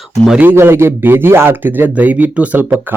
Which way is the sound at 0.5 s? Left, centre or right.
Right.